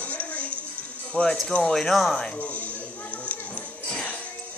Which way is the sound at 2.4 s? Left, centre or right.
Left.